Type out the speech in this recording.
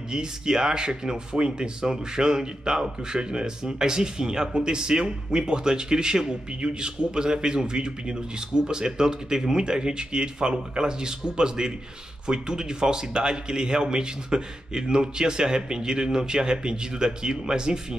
Diz que acha que não foi intenção do Xande e tal, que o Xande não é assim. Mas enfim, aconteceu. O importante é que ele chegou, pediu desculpas, né? Fez um vídeo pedindo desculpas. É tanto que teve muita gente que ele falou que aquelas desculpas dele foi tudo de falsidade, que ele realmente ele não tinha se arrependido, ele não tinha arrependido daquilo. Mas enfim,